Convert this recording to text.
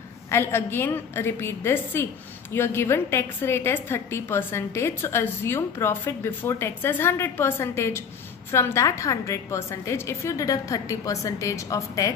I'll again repeat this. See, you are given tax rate as 30%, so assume profit before tax as 100%. From that 100%, if you deduct 30% of tax,